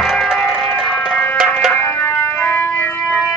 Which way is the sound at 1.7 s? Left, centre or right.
Left.